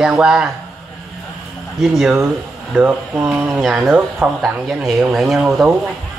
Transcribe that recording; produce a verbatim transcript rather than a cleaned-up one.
Gian qua, vinh dự được nhà nước phong tặng danh hiệu nghệ nhân ưu tú.